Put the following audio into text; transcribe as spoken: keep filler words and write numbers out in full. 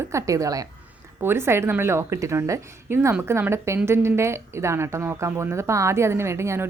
Cut ചെയ്ത് കളയാം. അപ്പോൾ ഒരു സൈഡ് നമ്മൾ ലോക്ക് ഇട്ടിട്ടുണ്ട്. ഇനി നമുക്ക് നമ്മുടെ പെൻഡൻറ്റിന്റെ ഇതാണ് കേട്ടോ നോക്കാൻ പോകുന്നത്. അപ്പോൾ ആദ്യം അതിന് വേണ്ടി ഞാനൊരു